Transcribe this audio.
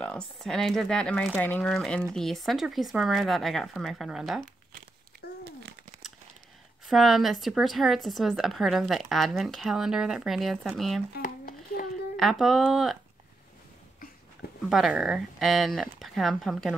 And I did that in my dining room in the centerpiece warmer that I got from my friend Rhonda. From Supertarts, this was a part of the advent calendar that Brandy had sent me. Apple butter and pecan pumpkin